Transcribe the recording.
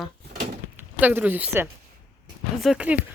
Так, друзі, все. Закрив.